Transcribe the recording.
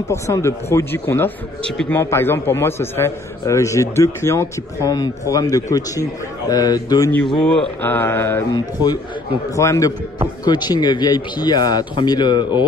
De produits qu'on offre. Typiquement, par exemple, pour moi, ce serait j'ai deux clients qui prennent mon programme de coaching de haut niveau à mon programme de coaching VIP à 3000 euros.